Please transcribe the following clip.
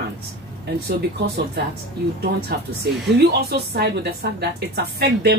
And so because of that, you don't have to say it. Do you also side with the fact that it affects them?